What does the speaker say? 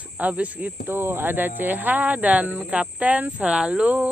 Habis itu ada CH dan Kapten selalu.